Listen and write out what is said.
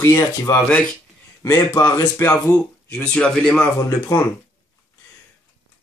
Prière qui va avec. Mais par respect à vous, je me suis lavé les mains avant de le prendre.